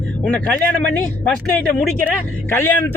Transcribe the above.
உன்னை கல்யாணம் பண்ணி ஃபர்ஸ்ட் நைட்டை முடிக்கிற கல்யாணத்துக்கு.